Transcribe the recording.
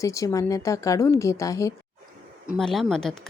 मान्यता काढून घेत आहेत. मला मदत.